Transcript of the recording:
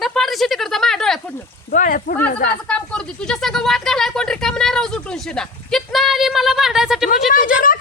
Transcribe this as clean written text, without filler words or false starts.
पारदिशी तिकडचा माझ्या डोळ्या पुढनं. डोळ्या पुढनं जा. माझं माझं काम करू दे. तुझ्या संग वाद घालाय कोण रिकाम नाही राहू उठून शिना. तिथनं आली मला भांडायसाठी म्हणजे तुझ्या.